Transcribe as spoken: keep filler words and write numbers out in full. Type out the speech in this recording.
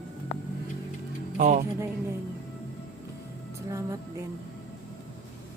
Oo. Pasensya na, Ineng. Salamat din.